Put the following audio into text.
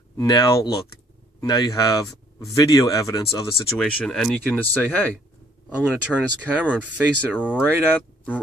Now, look, now you have video evidence of the situation, and you can just say, hey, I'm going to turn this camera and face it right at